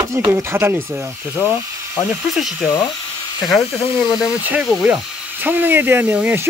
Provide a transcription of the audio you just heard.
이거 다 달려있어요. 그래서 완전 풀 세트이죠. 자, 가격대 성능으로 본다면 최고고요. 성능에 대한 내용의.